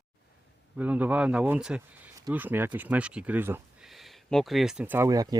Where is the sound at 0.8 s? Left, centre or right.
Centre.